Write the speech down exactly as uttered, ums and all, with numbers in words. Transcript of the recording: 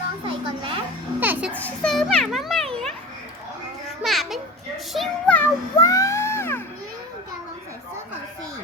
ลองใส่ก่อนไหม แต่ฉันซื้อหมามาใหม่นะ หมาเป็นชิวาวา นี่แกลองใส่เสื้อก่อนสิ